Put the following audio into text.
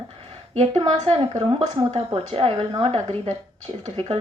8 மாதம் எனக்கு ரொம்ப ஸ்மூத்தாக போச்சு. I will not agree that is difficult.